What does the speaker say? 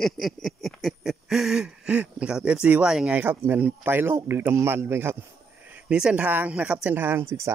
นะครับ FC ว่ายังไงครับเหมือนไปโลกดึกดำบรรพ์ไหมครับ นี่เส้นทางนะครับ เส้นทางศึกษา